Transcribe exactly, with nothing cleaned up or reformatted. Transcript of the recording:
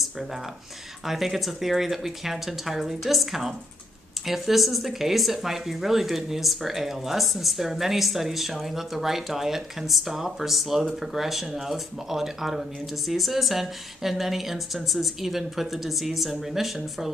For that. I think it's a theory that we can't entirely discount. If this is the case, it might be really good news for A L S, since there are many studies showing that the right diet can stop or slow the progression of autoimmune diseases, and in many instances even put the disease in remission for